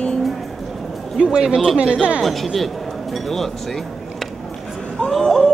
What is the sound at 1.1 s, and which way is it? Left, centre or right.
Speech, centre.